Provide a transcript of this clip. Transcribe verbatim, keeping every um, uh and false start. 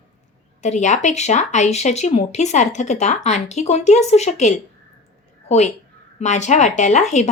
तर यापेक्षा आयुष्याची मोठी सार्थकता आणखी कोणती असू शकेल? होय, माझ्या वाट्याला हे.